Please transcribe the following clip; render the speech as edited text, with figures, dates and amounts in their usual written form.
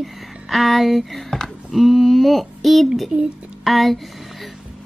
Al-Mu'id. Al.